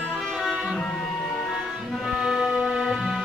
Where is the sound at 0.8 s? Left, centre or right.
Centre.